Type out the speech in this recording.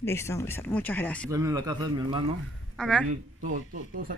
Listo, don César, muchas gracias. También en la casa de mi hermano. A ver. Todo.